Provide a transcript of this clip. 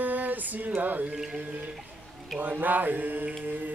Sila e, mwana e.